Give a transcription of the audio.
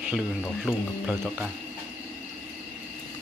Hlwb nrov hluj nkawd plawg tom qab.